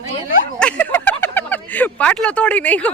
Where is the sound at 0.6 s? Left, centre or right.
Centre.